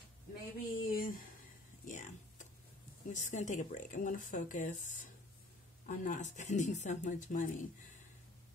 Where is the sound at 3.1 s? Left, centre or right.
Left.